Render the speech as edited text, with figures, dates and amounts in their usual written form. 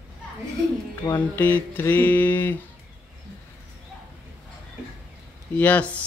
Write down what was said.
23, yes.